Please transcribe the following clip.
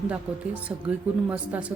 दाखवते. सगळीकडून मस्त असं.